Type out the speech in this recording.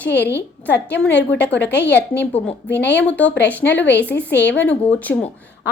చేరి సత్యము నెరుగుట కొరకై యత్నింపుము. వినయముతో ప్రశ్నలు వేసి సేవను గూర్చుము.